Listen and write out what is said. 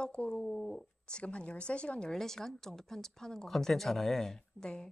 적으로 지금 한 13시간, 14시간 정도 편집하는 것 컨텐츠 같은데, 하나에. 네.